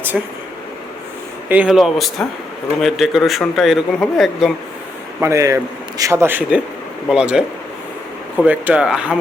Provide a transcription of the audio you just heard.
আছে। এই হলো অবস্থা। রুমের ডেকোরেশনটা এরকম হবে, একদম মানে সাদা সিধে বলা যায়, খুব একটা।